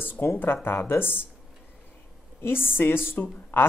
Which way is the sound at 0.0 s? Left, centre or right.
Left.